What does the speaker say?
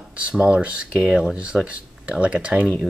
Smaller scale. It just looks like a tiny.